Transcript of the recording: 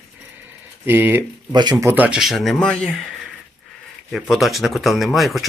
І бачимо, подачі ще немає. Подачі на котел немає, хоча.